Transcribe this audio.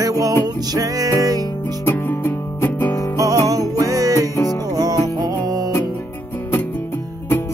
They won't change our ways or our home.